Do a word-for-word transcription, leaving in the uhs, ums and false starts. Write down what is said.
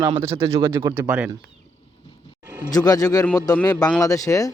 আমাদের সাথে যোগাযোগ করতে পারেন। যোগাযোগের মাধ্যমে বাংলাদেশে।